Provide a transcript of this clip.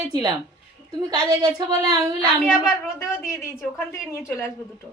ছিলাম, তুমি কাজে গেছো বলে আমি বলি আমি আবার রোদেও দিয়ে দিয়েছি, ওখান থেকে নিয়ে চলে আসবো দুটো।